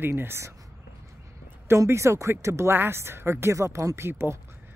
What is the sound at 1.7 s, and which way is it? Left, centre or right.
Speech, right.